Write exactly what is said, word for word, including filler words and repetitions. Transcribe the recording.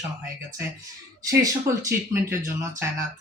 হয়ে গেছে, সেই সকল ট্রিটমেন্টের জন্য চায়নাতে।